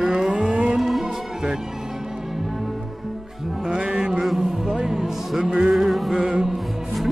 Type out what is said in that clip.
Und Deck. Kleine weiße Möwe.